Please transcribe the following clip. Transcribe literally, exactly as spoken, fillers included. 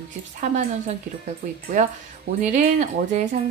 육십사만 원 선 기록하고 있고요. 오늘은 어제 상